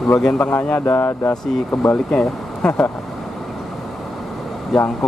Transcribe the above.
Bagian tengahnya ada dasi kebaliknya ya. Jangkung.